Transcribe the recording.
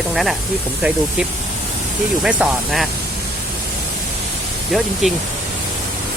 ตรงนั้นอ่ะที่ผมเคยดูคลิป ที่อยู่แม่สอดนะฮะ เยอะจริงๆ